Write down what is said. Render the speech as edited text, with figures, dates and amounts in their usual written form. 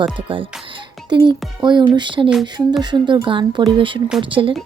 গতকাল। তিনি ওই অনুষ্ঠানে সুন্দর সুন্দর গান পরিবেশন করছিলেন।